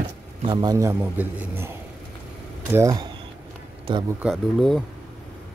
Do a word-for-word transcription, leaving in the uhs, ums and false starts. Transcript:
Namanya mobil ini. Ya, kita buka dulu.